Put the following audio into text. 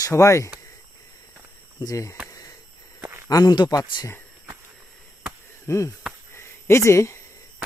সবাই যে আনন্দ পাচ্ছে। এই যে।